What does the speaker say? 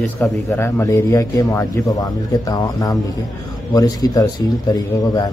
इसका भी करा है। मलेरिया के मुआजिब अवामिल के नाम लिखें और इसकी तरसील तरीक़े को बयान।